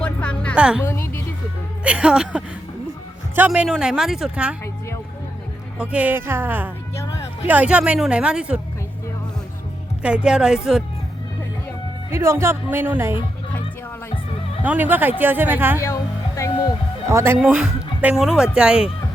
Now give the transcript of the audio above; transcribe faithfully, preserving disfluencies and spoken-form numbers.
คนฟังนะ อ่ะ มือนี้ดีที่สุดเลย ชอบเมนูไหนมากที่สุดคะ ไข่เจียวกุ้ง โอเคค่ะ พี่อ๋อยชอบเมนูไหนมากที่สุด ไข่เจียวอร่อยสุด ไข่เจียวอร่อยสุด พี่ดวงชอบเมนูไหน ไข่เจียวอร่อยสุด น้องนิมก็ไข่เจียวใช่ไหมคะ เจียวแตงโม อ๋อแตงโม แตงโมรูปหัวใจ